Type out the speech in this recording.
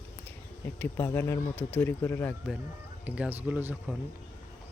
একটি বাগানের মতো তৈরি করে রাখবেন। এই গাছগুলো যখন